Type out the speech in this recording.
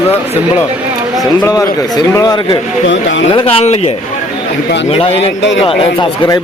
സിമ്പിളോ? Simple work, simple work. നിങ്ങൾ കാണില്ലേ? നിങ്ങളതിന് subscribe.